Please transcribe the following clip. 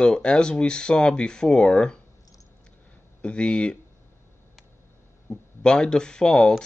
So as we saw before, by default,